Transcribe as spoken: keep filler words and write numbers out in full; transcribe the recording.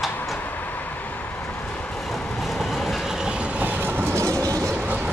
(no speech)